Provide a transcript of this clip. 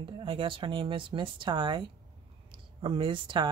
I guess her name is Miss Ty or Ms. Ty.